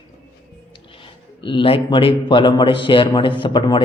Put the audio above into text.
Like ಮಾಡಿ, follow ಮಾಡಿ, share ಮಾಡಿ, ಸಪೋರ್ಟ್ ಮಾಡಿ.